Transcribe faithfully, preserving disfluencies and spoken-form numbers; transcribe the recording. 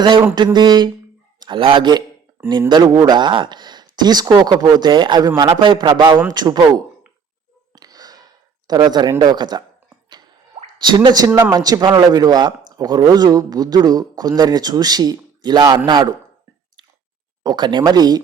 ఉంటుంది. అలాగే నిందలు కూడా తీసుకోకపోతే అవి మనపై ప్రభావం చూపవు. తర్వాత రెండవ కథ, చిన్న చిన్న మంచి పనుల విలువ. ఒకరోజు బుద్ధుడు కొందరిని చూసి ఇలా అన్నాడు. ఒక నెమలి.